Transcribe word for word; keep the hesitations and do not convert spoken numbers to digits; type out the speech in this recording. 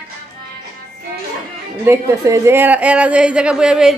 দেখতেছে যে এরা এরা যে এই জায়গায় বয়ে বয়ে।